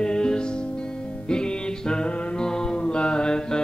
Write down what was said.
Eternal life.